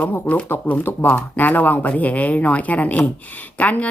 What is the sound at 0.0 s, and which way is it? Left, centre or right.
A woman's voice, left.